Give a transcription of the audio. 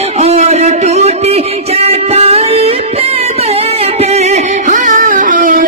और टूटी चटाई पे बैठे, हाँ।